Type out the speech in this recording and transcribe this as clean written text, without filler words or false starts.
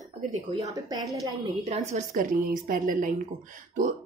अगर देखो यहाँ पे पैरेलल लाइन है, ये ट्रांसवर्स कर रही है इस पैरेलल लाइन को, तो।